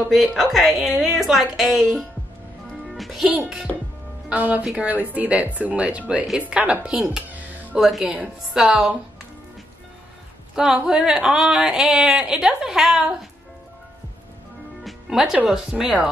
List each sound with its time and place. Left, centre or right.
0.1 s a woman's voice: centre
2.9 s music: centre
3.3 s a woman's voice: centre
7.7 s a woman's voice: centre
10.5 s a woman's voice: centre
14.9 s music: centre
15.4 s a woman's voice: centre